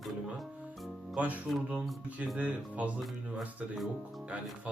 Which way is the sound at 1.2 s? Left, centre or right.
Right.